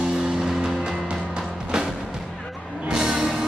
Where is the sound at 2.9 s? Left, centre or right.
Centre.